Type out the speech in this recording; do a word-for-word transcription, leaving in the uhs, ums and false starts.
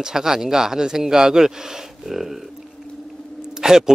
차가 아닌가 하는 생각을 해.